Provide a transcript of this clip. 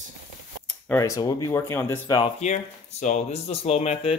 All right, so we'll be working on this valve here. So this is the slow method.